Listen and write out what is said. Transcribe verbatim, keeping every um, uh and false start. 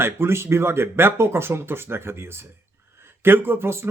Police বিভাগে ব্যাপক অসন্তোষ দেখা দিয়েছে। কেউ কেউ প্রশ্ন।